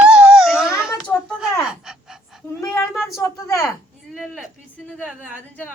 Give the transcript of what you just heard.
ஆமா சொத்தத, உண்மையாலுமே அது சொத்தத. இல்ல இல்ல, பிசுனுதான் அது. அரிஞ்சா.